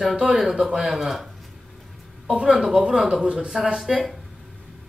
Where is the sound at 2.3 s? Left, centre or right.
Centre.